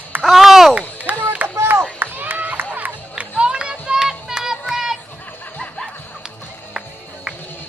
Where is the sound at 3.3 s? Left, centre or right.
Centre.